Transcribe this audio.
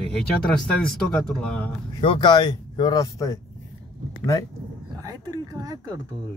ह्याच्यात रस्ता दिसतो का तुला? ह्यो काय, ह्यो रस्ता आहे नाही. काहीतरी काय करतो.